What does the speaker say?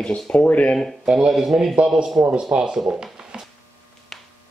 Just pour it in and let as many bubbles form as possible.